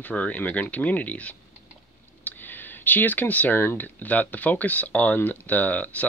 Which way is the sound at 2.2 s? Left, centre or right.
Left.